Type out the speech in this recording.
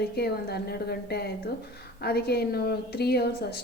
ಅದಕ್ಕೆ ಒಂದು 12 ಗಂಟೆ ಆಯಿತು. ಅದಕ್ಕೆ ಇನ್ನು 3 ಅವರ್ಸ್ ಅಷ್ಟೇ.